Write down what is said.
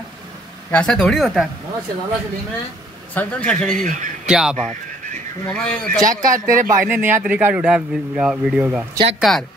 ऐसा थोड़ी होता है। क्या बात, चेक कर, तेरे भाई ने नया तरीका ढूंढा वीडियो का, चेक कर।